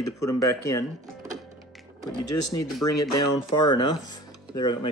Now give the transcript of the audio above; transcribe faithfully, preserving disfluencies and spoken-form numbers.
To put them back in, but you just need to bring it down far enough. There, I got my